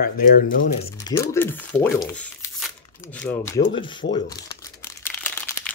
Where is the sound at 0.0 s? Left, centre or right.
Left.